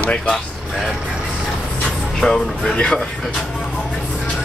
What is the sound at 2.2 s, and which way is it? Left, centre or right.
Speech, centre.